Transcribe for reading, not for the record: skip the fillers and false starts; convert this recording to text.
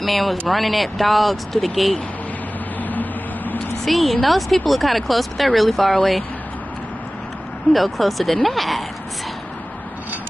Man was running at dogs through the gate. See, and those people look kind of close, but they're really far away. You can go closer than that.